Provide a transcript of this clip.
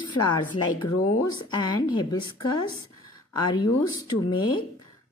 Flowers like rose and hibiscus are used to make